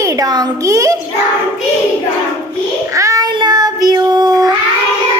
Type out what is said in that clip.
Donkey, Donkey, donkey, I love you.